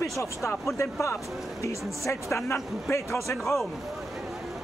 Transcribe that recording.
Bischofsstab und den Papst, diesen selbsternannten Petrus in Rom.